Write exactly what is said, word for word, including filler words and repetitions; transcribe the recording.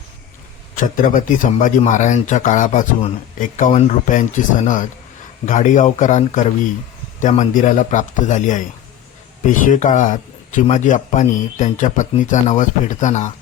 छत्रपती संभाजी महाराजांच्या काळापासून एकावन्न रुपयांची सनद घाडीगावकरांकरवी त्या मंदिराला प्राप्त झाली आहे. पेशवे काळात चिमाजी अप्पांनी त्यांच्या पत्नीचा नवस फेडताना.